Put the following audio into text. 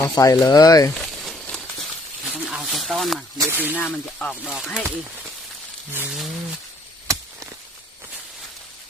ใส่เลย ต้องเอาแต่ต้นมันเดี๋ยวปีหน้ามันจะออกดอกให้อีก อืม